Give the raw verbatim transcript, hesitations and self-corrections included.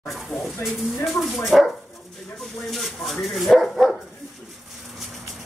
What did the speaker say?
Fault. They never blame themselves. They never blame their party. They never blame their henchmen.